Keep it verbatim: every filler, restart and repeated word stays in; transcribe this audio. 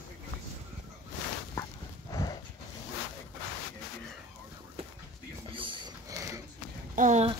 Uh.